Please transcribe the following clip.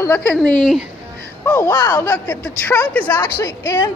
Look in the, oh wow, look, the trunk is actually in.